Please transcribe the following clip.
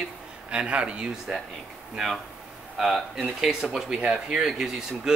And how to use that ink. Now, in the case of what we have here, it gives you some good